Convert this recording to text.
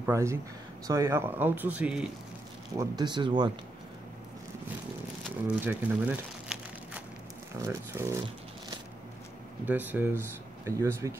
Pricing. So I also see what this is, what we'll check in a minute. Alright, so this is a USB.